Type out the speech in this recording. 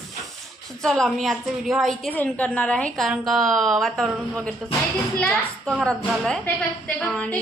चला, मी आजचा व्हिडिओ हा इथेच एंड करणार आहे, कारण का वातावरण वगैरे तसं जास्त खराब झालं आहे. आणि.